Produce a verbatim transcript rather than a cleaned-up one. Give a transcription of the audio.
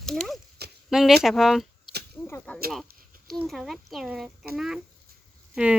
มึงได้สะพอง กินข้าวกับแหลกกินข้าวกับเจียวแล้วก็นอน เอ